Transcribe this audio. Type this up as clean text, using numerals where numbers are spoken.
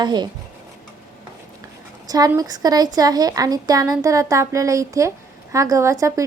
आहे. छान मिक्स करायचं आहे आणि त्यानंतर आता आपल्याला इथे हा गव्हाचा पीठ.